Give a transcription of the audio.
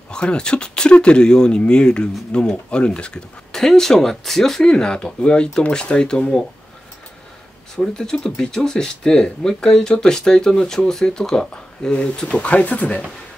わかります。ちょっとずれてるように見えるのもあるんですけど、テンションが強すぎるなと。上糸も下糸も。それでちょっと微調整して、もう一回ちょっと下糸の調整とか、ちょっと変えつつね。